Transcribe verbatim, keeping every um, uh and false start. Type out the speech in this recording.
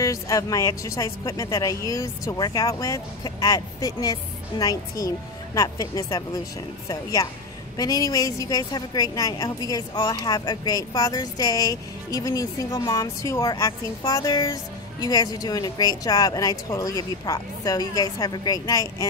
Of my exercise equipment that I use to work out with at Fitness nineteen, not Fitness Evolution. So yeah. But anyways, you guys have a great night. I hope you guys all have a great Father's Day. Even you single moms who are acting fathers, you guys are doing a great job, and I totally give you props. So you guys have a great night. And